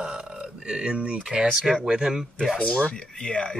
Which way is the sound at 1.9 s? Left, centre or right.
Right.